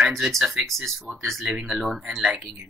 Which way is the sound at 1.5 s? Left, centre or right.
Centre.